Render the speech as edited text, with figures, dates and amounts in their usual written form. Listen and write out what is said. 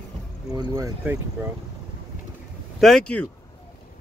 One way. Thank you, bro. Thank you.